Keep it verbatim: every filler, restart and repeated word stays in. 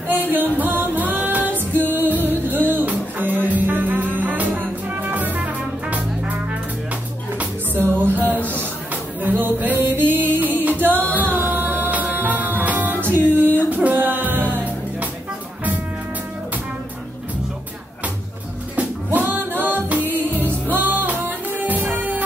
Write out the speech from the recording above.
And your mama's good looking. So hush, little baby, don't you cry. One of these mornings.